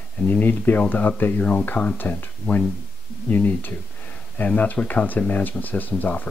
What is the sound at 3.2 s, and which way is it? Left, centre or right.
Speech, left.